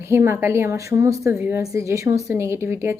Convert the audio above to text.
হে মা কালী, আমার সমস্ত ভিউয়ার্সদের যে সমস্ত নেগেটিভিটি আছে।